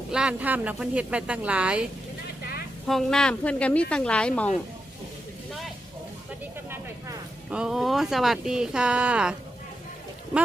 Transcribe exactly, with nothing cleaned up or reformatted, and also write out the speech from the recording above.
ล้านถ้ำนะเพิ่นเฮ็ดไว้ตั้งหลาย ห้องน้ำเพิ่นก็มีตั้งหลายหม่อง โอ้สวัสดีค่ะ